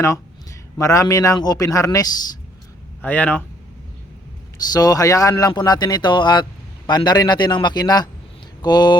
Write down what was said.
No? Marami ng open harness. Ayan, oh. So hayaan lang po natin ito at paandarin natin ang makina. Kung